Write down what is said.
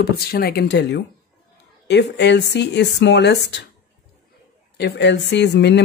Precision, I can tell you, if LC is smallest, if LC is minimum.